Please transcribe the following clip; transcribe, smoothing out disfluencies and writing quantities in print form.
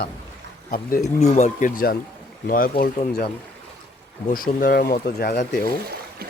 আপনি new market যান, নয়াপল্টন যান, বসুন্ধরার মতো জায়গাতেও।